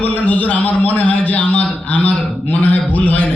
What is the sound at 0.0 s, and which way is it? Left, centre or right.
A man's voice, left.